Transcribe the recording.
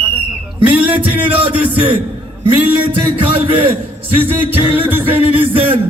Milletin iradesi, milletin kalbi sizin kirli düzeninizden.